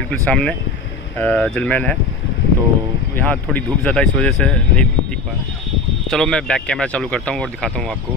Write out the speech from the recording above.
बिल्कुल सामने जलमहल है। तो यहाँ थोड़ी धूप ज़्यादा इस वजह से नहीं दिख पा रहा। चलो मैं बैक कैमरा चालू करता हूँ और दिखाता हूँ आपको।